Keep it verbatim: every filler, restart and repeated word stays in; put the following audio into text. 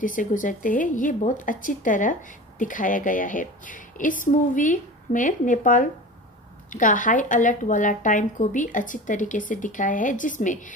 से गुजरते हैं, ये बहुत अच्छी तरह दिखाया गया है। इस मूवी में नेपाल का हाई अलर्ट वाला टाइम को भी अच्छी तरीके से दिखाया है, जिसमें।